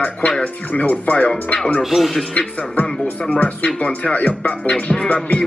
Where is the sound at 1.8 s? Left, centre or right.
Centre.